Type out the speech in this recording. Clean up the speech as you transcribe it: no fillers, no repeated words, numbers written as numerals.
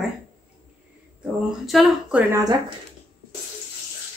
তো চলো করে নেওয়া যাক।